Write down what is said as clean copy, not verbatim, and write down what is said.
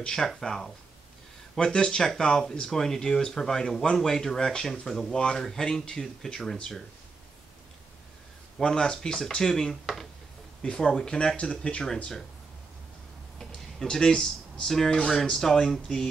Check valve. What this check valve is going to do is provide a one-way direction for the water heading to the pitcher rinser. One last piece of tubing before we connect to the pitcher rinser. In today's scenario, we're installing the